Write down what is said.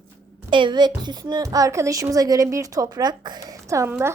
Evet, Hüsnü arkadaşımıza göre bir toprak tam da.